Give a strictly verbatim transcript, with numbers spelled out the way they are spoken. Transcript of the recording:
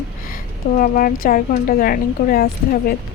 তো আবার চার ঘন্টা জার্নি করে আসতে হবে।